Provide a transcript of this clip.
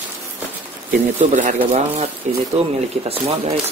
Ini tuh berharga banget. Ini tuh milik kita semua guys.